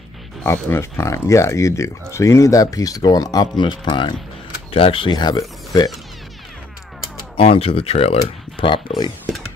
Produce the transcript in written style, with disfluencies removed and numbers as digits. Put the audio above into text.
Optimus Prime. Yeah, you do. So you need that piece to go on Optimus Prime to actually have it fit onto the trailer properly.